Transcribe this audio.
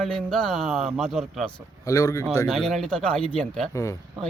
ಹಳ್ಳಿಯಿಂದ ಮಾಧವರ ಕ್ರಾಸು. ಅಲ್ಲಿವರೆಗೂ. ನಾಗೇನಹಳ್ಳಿ ತನಕ ಆಗಿದೆಯಂತೆ.